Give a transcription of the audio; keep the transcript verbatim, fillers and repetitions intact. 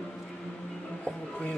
We'll clean